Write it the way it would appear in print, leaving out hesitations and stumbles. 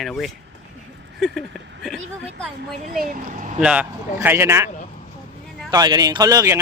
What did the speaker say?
นะเว้ย นี่เพิ่งไปต่อยมวยทะเลมา เหรอใครชนะ ผมเนี่ยนะ ต่อยกันเองเขาเลิกยังไง